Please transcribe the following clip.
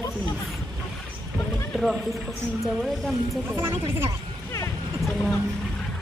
Office, collector ऑफिसपासून जवळच आमचं घर. चला.